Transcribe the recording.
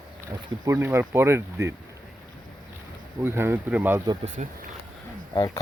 আজকে পূর্ণিমার পরের দিন, ওইখানে দূরে মাছ ধরতেছে। আর।